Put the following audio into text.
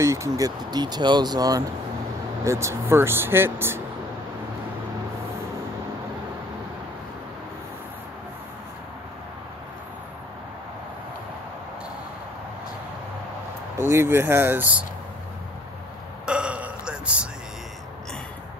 You can get the details on its first hit. I believe it has, let's see.